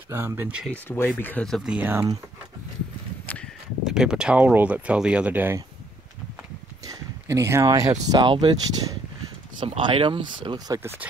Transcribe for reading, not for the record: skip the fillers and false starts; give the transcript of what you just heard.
been chased away because of the paper towel roll that fell the other day. Anyhow, I have salvaged some items. It looks like this.